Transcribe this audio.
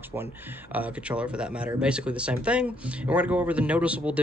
One controller for that matter. Basically the same thing, and we're going to go over the noticeable